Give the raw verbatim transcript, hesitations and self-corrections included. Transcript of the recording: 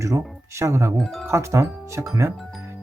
로 시작을 하고 카운트다운 시작하면.